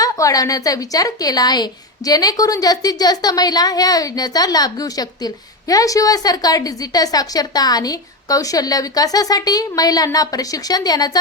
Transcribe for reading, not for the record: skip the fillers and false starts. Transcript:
वाढवण्याचा विचार केला आहे, जेणेकरून जास्तीत जास्त महिला ह्या योजनेचा लाभ घेऊ शकतील. याशिवाय सरकार डिजिटल साक्षरता आणि कौशल्य विकासासाठी महिलांना प्रशिक्षण देण्याचा.